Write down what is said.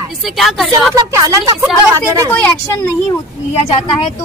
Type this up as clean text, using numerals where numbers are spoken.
इससे क्या कर रहे हो? मतलब क्या लड़का खुद अगर फिर भी कोई एक्शन नहीं लिया जाता है तो।